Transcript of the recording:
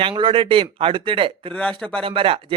ഞങ്ങളുടെ ടീം അടുത്തിടെ ത്രിരാഷ്ട്ര പരമ്പര.